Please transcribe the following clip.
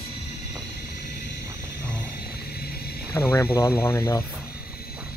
Oh, kind of rambled on long enough.